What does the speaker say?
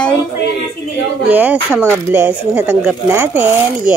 Yes, sa mga blessings na tanggap natin. Yes.